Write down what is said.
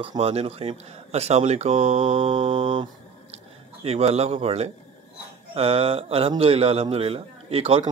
रहमानिर्रहीम। अस्सलाम वालेकुम। एक बार अल्लाह को पढ़ लें। अल्हम्दुलिल्लाह अल्हम्दुलिल्लाह। एक और।